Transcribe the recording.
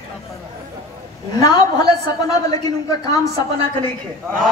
ना भले सपना बा, लेकिन उनका काम सपना के नहीं खे।